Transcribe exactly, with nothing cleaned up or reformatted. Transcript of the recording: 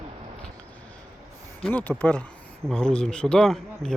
Ну, тепер грузим сюда. Я